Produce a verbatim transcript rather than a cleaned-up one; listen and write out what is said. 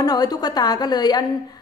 น้อยตุ๊กตาก็เลยอัน